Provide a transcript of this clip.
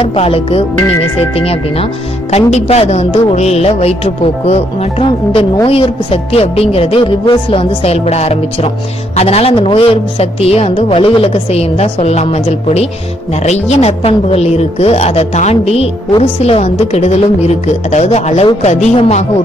பாலுக்கு நீங்க சேர்த்தீங்க அப்படின்னா கண்டிப்பா அது வந்து உடல்ல வயிற்றுப்போக்கு மற்றும் இந்த நோய் எதிர்ப்பு சக்தி அப்படிங்கறதே ரிவர்ஸ்ல வந்து செயல்பட ஆரம்பிச்சிரும். அதனால அந்த நோய் எதிர்ப்பு சக்தியை வந்து வலுவிழக்க செய்யும் தான் சொல்லலாம். மஞ்சள் பொடி நிறைய நற்பண்புகள் இருக்கு. அதை தாண்டி ஒரு சில வந்து கெடுதலும் இருக்கு. அதாவது அளவுக்கு அதிகமாக.